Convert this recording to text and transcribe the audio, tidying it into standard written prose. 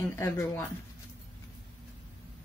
In everyone.